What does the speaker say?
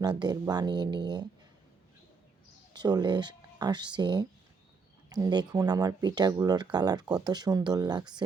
আপনাদের বানিয়ে নিয়ে চলে আসছি। দেখুন আমার পিঠাগুলোর কালার কত সুন্দর লাগছে।